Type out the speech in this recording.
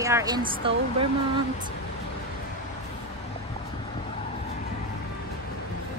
We are in Stowe, Vermont.